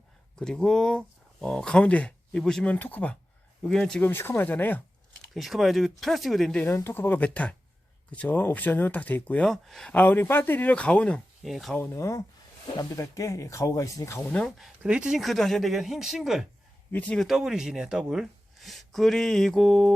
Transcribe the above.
그리고 가운데 여기 보시면 torque bar. 여기는 지금 시커마잖아요. 시커마 가지고 플라스틱으로 된데 얘는 torque bar가 메탈. 그쵸? 옵션으로 딱 돼 있고요. 아, 우리 배터리를 가오능. 예, 가오능. 남자답게 예, 가오가 있으니 가오능. 그리고 heat sink도 하셔야 되겠 싱글. Heat sink 더블이시네요. 더블. 그리고.